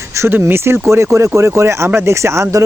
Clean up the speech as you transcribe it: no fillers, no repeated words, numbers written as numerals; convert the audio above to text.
শুধু মিছিল করে করে করে করে আমরা দেখছি আন্দোলন।